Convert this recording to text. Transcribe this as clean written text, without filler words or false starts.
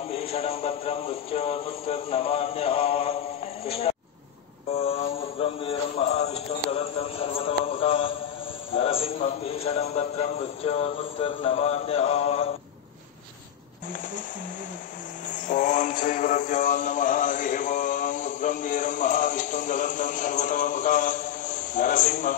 ಭೀಷಣಂ ಭದ್ರಂ ಮೃತ್ಯೋರ್ಮೃತ್ಯುರ್ನಮಾಮ್ಯಹಂ. ಕೃಷ್ಣ ಓಂ ಉಗ್ರಂ ವೀರಂ ಮಹಾವಿಷ್ಣುಂ ಜ್ವಲಂತಂ ಸರ್ವತೋಮುಖ ನರಸಿಂಹಂ ಭೀಷಣಂ ಭದ್ರಂ ಮೃತ್ಯೋರ್ಮೃತ್ಯುರ್ನಮಾಮ್ಯಹಂ. ಓಂ ಶ್ರೀ ಗುರುಭ್ಯೋ ನಮಃ. ಹರಿಃ ಓಂ. ಉಗ್ರಂ ವೀರಂ ಮಹಾವಿಷ್ಣುಂ ಜ್ವಲಂತಂ ಸರ್ವತೋಮುಖ ನರಸಿಂಹಂ.